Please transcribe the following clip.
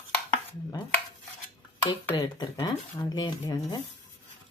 நம்ம cake tray எடுத்திருக்கேன். அதுலேயே இப்படி வந்து.